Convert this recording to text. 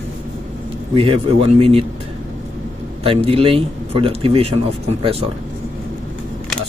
We have a 1 minute time delay for the activation of compressor. As